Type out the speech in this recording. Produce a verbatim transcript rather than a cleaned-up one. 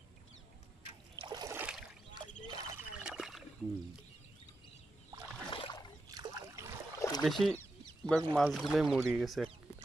বেশিরভাগ মাছগুলোই মরে গেছে।